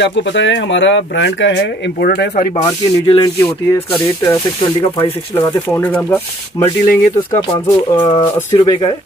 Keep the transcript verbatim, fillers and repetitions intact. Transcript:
आपको पता है हमारा ब्रांड का है, इंपोर्टेड है, सारी बाहर की न्यूजीलैंड की होती है। इसका rate six twenty का फाइव सिक्सटी लगाते हैं, four hundred gram का। मल्टी लेंगे तो इसका पाँच सौ अस्सी रुपये का है।